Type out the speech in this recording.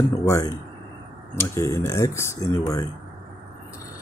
Y. Okey, ini X, ini Y.